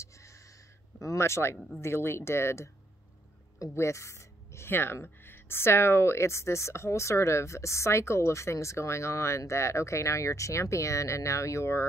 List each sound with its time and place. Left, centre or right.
0.0 s a sound: left
0.9 s speech: left
3.7 s speech: left